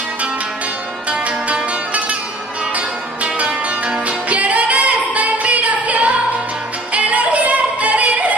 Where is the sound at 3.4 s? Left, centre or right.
Right.